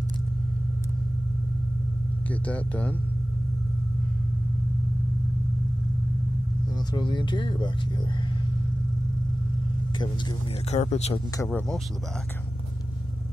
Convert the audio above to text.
Get that done. Then I'll throw the interior back together. Kevin's giving me a carpet so I can cover up most of the back.